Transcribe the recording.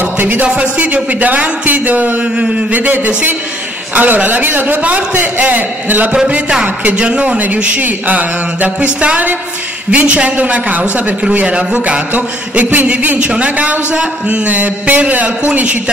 Porte. Vi do fastidio qui davanti, vedete, sì? Allora, la Villa Due Porte è la proprietà che Giannone riuscì ad acquistare vincendo una causa, perché lui era avvocato, e quindi vince una causa per alcuni cittadini.